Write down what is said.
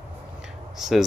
Says